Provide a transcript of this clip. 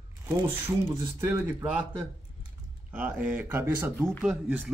Com os chumbos Estrela de Prata, cabeça dupla,